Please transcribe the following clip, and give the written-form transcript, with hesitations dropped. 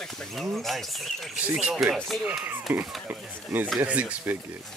Nice. Six pack. Ni six pack.